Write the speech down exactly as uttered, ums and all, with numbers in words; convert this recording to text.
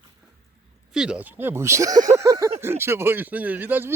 Widać, nie bój się. Się boisz, że nie widać?